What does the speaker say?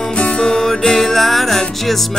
Before daylight, I just